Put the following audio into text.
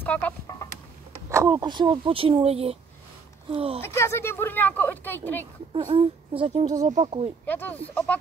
Skákat. Chvilku si odpočinu, lidi. Tak já zatím budu nějakou trik. Zatím to zopakuj. Já to zopakuju.